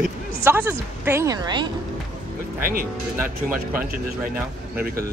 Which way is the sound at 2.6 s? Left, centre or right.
Right.